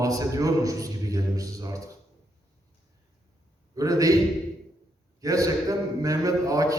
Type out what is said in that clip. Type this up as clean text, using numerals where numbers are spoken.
Bahsediyormuşuz gibi geliyor size artık. Öyle değil. Gerçekten Mehmet Akif.